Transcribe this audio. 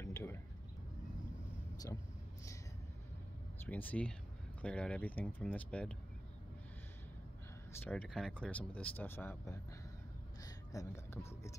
Tour. So, as we can see, cleared out everything from this bed. Started to kind of clear some of this stuff out, but haven't got completely through.